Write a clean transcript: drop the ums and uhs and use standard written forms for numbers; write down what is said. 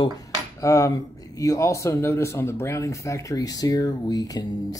You also notice on the Browning factory sear, we can